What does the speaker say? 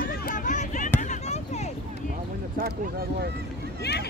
Win the tackles, Edward.